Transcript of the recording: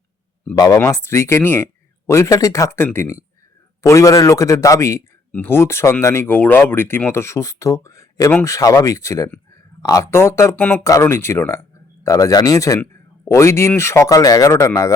বাবা মা স্ত্রীকে নিয়ে ওই ফ্ল্যাটেই থাকতেন তিনি। পরিবারের লোকেদের দাবি, ভূত সন্ধানী গৌরব রীতিমতো সুস্থ এবং স্বাভাবিক ছিলেন, আত্মহত্যার কোনো কারণই ছিল না। তারা জানিয়েছেন, ওই দিন সকাল 11টা নাগাদ।